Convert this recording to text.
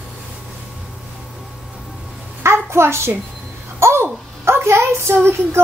I have a question. Oh, okay, so we can go.